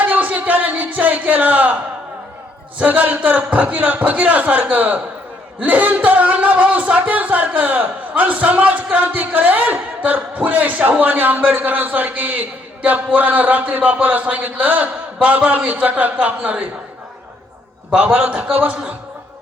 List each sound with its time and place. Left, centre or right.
0.0 s music: right
2.7 s a man's voice: right
17.9 s a man's voice: right